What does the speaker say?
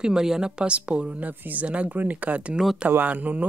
Kwimariya na pasiporo na visa na green card, not abantu.